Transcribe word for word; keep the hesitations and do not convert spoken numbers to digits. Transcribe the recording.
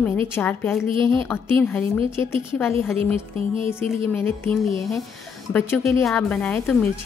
मैंने चार प्याज लिए हैं और तीन हरी मिर्च। ये तीखी वाली हरी मिर्च नहीं है, इसीलिए मैंने तीन लिए हैं। बच्चों के लिए आप बनाएं तो मिर्ची।